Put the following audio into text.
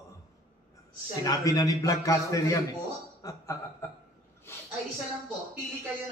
Sinabi na ni Vlogcaster yan eh. Po? Ay, isa lang po. Pili kayo.